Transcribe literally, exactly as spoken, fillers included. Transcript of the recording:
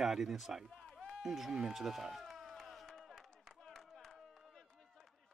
A área de ensaio. Um dos momentos da tarde.